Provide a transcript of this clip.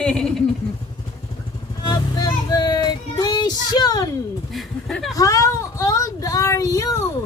Happy birthday, Sean! How old are you?